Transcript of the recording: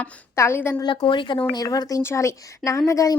తల్లిదండ్రుల కోరికను నిర్వర్తించాలి. నాన్నగారి.